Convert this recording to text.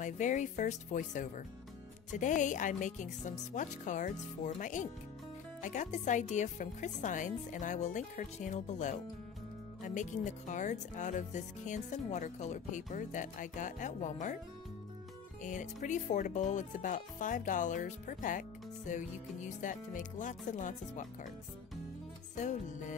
My very first voiceover. Today I'm making some swatch cards for my ink. I got this idea from Chris Signs and I will link her channel below. I'm making the cards out of this Canson watercolor paper that I got at Walmart, and it's pretty affordable. It's about $5 per pack, so you can use that to make lots and lots of swap cards. So